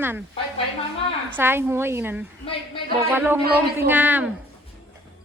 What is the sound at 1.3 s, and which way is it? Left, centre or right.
A woman's voice, centre.